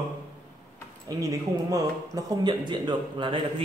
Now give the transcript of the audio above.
Anh nhìn thấy khung nó mờ, nó không nhận diện được là đây là cái gì.